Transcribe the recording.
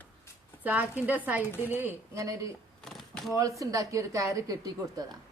ചാക്കിന്റെ സൈഡിൽ ഇങ്ങനെ ഒരു ഹോൾസ് ഉണ്ടാക്കി ഒരു കയറ് കെട്ടി കൊടുത്തതാ.